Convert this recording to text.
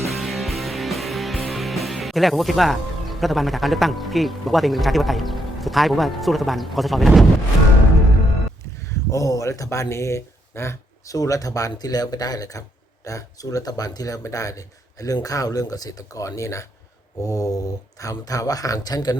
ทีแรกผมก็คิดว่ารัฐบาลมาจากการเลือกตั้งที่บอกว่าตัวเองเป็นประชาธิปไตยสุดท้ายผมว่าสู้รัฐบาลคสชไม่ได้ โอ้รัฐบาลนี้นะสู้รัฐบาลที่แล้วไม่ได้เลยครับนะสู้รัฐบาลที่แล้วไม่ได้เลยไอ้เรื่องข้าวเรื่องเกษตรกรนี่นะโอ้ถามว่าห่างชั้นกัน